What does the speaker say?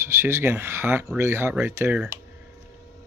So she's getting hot, really hot right there.